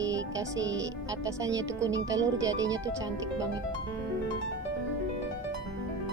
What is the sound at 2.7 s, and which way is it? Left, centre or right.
Speech, centre.